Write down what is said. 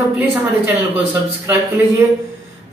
तो प्लीज हमारे चैनल को सब्सक्राइब कर लीजिए।